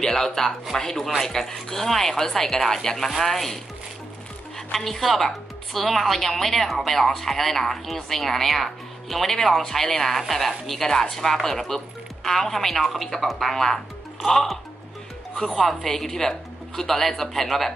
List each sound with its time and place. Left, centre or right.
0.0 s a woman's voice: centre
4.7 s a woman's voice: centre
15.7 s speech: centre